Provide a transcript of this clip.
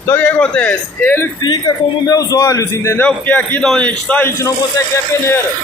Então o que acontece? Ele fica como meus olhos, entendeu? Porque aqui da onde a gente tá, a gente não consegue ver a peneira.